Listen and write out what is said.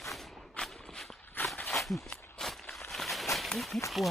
เห็ดปว